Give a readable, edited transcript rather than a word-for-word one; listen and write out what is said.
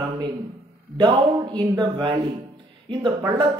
Drumming down in the valley. இந்த பள்ளத்தாக்கில்.